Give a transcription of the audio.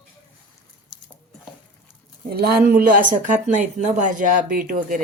लहान मुलं असं खात नाहीत ना भाज्या, बीट वगैरे.